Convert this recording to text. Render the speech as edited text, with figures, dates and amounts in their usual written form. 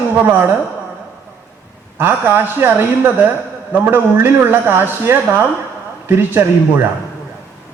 രൂപമാണ്. ആ കാശി അറിയുന്നത് നമ്മുടെ ഉള്ളിലുള്ള കാശിയെ നാം തിരിച്ചറിയുമ്പോഴാണ്.